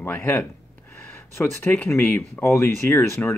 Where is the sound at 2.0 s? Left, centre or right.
Left.